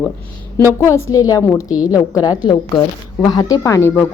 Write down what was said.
नको असलेल्या मूर्ती लवकरात लवकर वाहते पाणी बघून.